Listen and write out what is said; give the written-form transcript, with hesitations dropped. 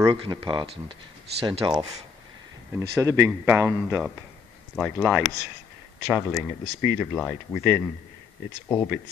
Broken apart and sent off, and instead of being bound up like light, traveling at the speed of light within its orbit.